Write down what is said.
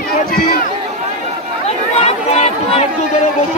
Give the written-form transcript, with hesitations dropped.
করছি, আপনারা একটু ধৈর্য ধরে বসুন।